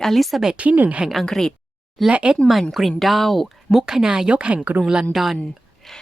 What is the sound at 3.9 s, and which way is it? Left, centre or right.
Speech, centre.